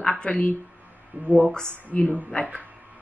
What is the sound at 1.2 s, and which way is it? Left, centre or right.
Speech, right.